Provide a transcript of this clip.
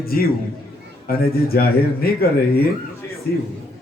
જીવ અને જે જાહેર નહીં કરે એ શિવ.